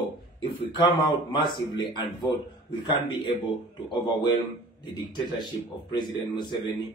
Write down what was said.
If we come out massively and vote, we can be able to overwhelm the dictatorship of President Museveni.